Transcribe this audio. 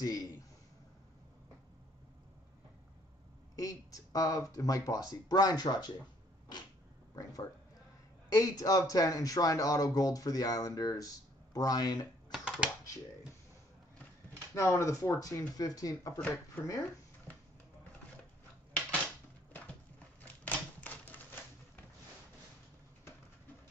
8 of Mike Bossy. Bryan Trottier. Brain fart. 8 of 10 enshrined auto gold for the Islanders, Bryan Trottier. Now onto the 14-15 Upper Deck Premier.